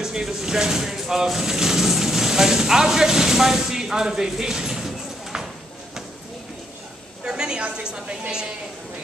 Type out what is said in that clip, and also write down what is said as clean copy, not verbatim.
Just need a suggestion of an object that you might see on a vacation. There are many objects on vacation.